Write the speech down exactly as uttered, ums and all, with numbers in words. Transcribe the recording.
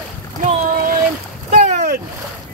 Nine, ten.